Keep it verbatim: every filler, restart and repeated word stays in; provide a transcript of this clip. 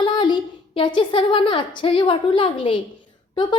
आली याचे सर्वांना आश्चर्य वाटू लागले. टोपण.